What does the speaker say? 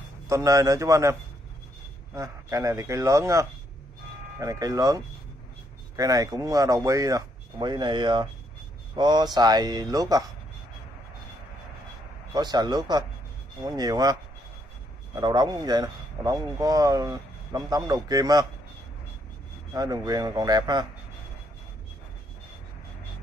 Tone nữa chú anh em. Cây này thì cây lớn ha, cây này cây lớn. Cây này cũng đầu bi nè, đầu bi này có xài lướt à, có xài lướt thôi, không có nhiều ha. Đầu đóng cũng vậy nè, đầu đóng cũng có lấm tấm đầu kim ha. Đường viền còn đẹp ha.